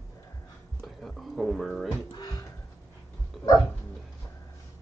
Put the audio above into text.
I got Homer, right? And.